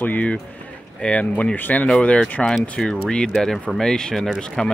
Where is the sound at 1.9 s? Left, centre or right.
Centre.